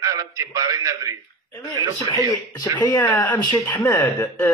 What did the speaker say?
Ala tibarin abrid. Semḥ-iyi, semḥ-iyi a Mcid Ḥmad,